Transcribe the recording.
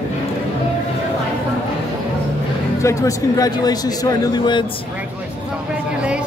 Would you like to wish congratulations to our newlyweds? Congratulations.